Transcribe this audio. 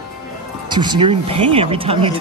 Dude, you're in pain every time you.